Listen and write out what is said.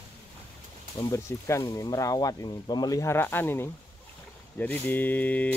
Membersihkan ini, merawat ini, pemeliharaan ini. Jadi di